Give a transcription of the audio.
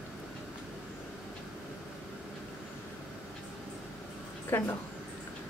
കണ്ടോ?